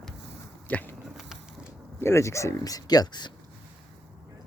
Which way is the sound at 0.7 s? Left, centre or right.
Left.